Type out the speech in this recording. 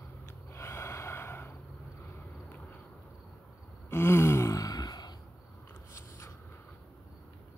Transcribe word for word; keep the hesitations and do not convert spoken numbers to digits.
Mm.